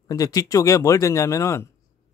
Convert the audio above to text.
근데 뒤쪽에 뭘 댔냐면은